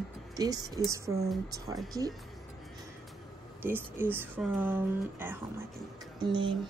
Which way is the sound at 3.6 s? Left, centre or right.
Centre.